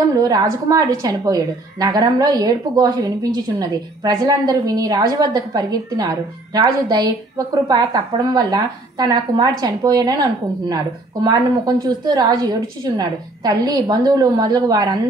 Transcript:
రాజకుమారుడు చనిపోయాడు. నగరంలో ఏడుపు ఘోష వినిపించుచున్నది. ప్రజలందరూ విని రాజు వద్దకు పరిగెత్తినారు. రాజు దైవకృప తప్పడం వల్ల తన కుమారుడు చనిపోయాడని అనుకుంటున్నాడు. కుమారుని ముఖం చూస్తూ రాజు ఏడ్చుచున్నాడు. తల్లి, బంధువులు మొదలగు వారందరూ.